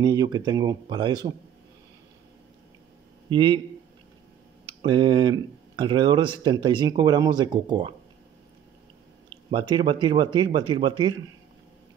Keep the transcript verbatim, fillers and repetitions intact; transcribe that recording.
Que tengo para eso. Y eh, alrededor de setenta y cinco gramos de cocoa. Batir, batir, batir, batir, batir.